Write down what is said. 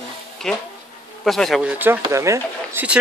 이렇게 플러스 마이너스 잘 보셨죠? 그 다음에 스위치를.